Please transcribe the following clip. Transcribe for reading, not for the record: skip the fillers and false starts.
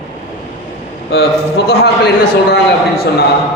ஃபுகஹாக்கள் என்ன சொல்கிறாங்க அப்படின்னு சொன்னால்,